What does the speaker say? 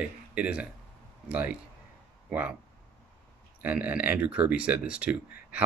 It isn't. Like, wow. And Andrew Kirby said this too.